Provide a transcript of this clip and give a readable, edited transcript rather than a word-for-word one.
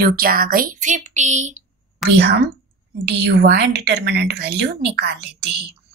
क्या आ गई 50। अभी हम dy determinant value निकाल लेते हैं।